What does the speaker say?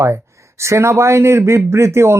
সেনাবাহিনীর বিবৃতি।